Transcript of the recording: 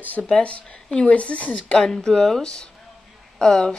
It's the best. Anyways, this is Gunbros.